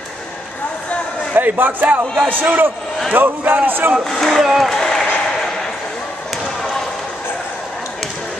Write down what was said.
Hey, box out. Who got a shooter? No, who got a shooter? Shooter.